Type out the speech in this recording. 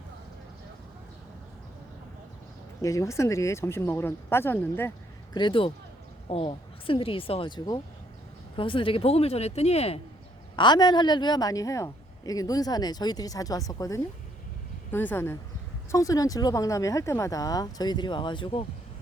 예, 지금 학생들이 점심 먹으러 빠졌는데 그래도 학생들이 있어가지고 그 학생들에게 복음을 전했더니 아멘 할렐루야 많이 해요. 여기 논산에 저희들이 자주 왔었거든요. 논산은 청소년 진로 박람회 할 때마다 저희들이 와가지고.